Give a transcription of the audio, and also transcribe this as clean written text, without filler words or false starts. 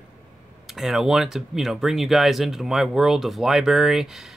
And I wanted to, you know, bring you guys into my world of library.